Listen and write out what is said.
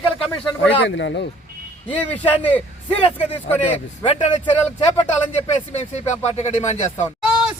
Commission కూడా ఈ విషయాన్ని సీరియస్ గా తీసుకొని వెంటనే చర్యలు చేపట్టాలని చెప్పేసి మేము సిపిఎం పార్టీగా డిమాండ్ చేస్తా ఉన్నాం.